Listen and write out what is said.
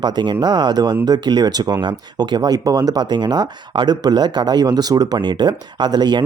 பார்த்தீங்கன்னா அது வந்து கிள்ளி வச்சுக்கோங்க. ஓகேவா? இப்போ வந்து பார்த்தீங்கன்னா அடுப்பில் கடாய் வந்து சூடு பண்ணிவிட்டு அதில் எண்ணெய்.